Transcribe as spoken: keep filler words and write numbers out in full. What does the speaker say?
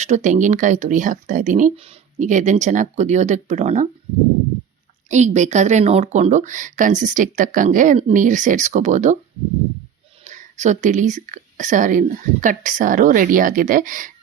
ತೆಂಗಿನಕಾಯಿ ತುರಿ ಹಾಕ್ತಾಯಿದ್ದೀನಿ. ಈಗ ಇದನ್ನು ಚೆನ್ನಾಗಿ ಕುದಿಯೋದಕ್ಕೆ ಬಿಡೋಣ. ಈಗ ಬೇಕಾದರೆ ನೋಡಿಕೊಂಡು ಕನ್ಸಿಸ್ಟೆನ್ಸಿಗೆ ತಕ್ಕಂಗೆ ನೀರು ಸೇರಿಸ್ಕೋಬೋದು. ಸೊ ತಿಳಿ ಸಾರಿನ ಕಟ್ ಸಾರು ರೆಡಿಯಾಗಿದೆ.